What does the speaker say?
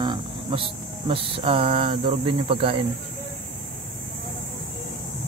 Mas durog din yung pagkain.